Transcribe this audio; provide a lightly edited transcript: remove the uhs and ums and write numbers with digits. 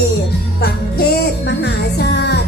ฟังเทศมหาชาติ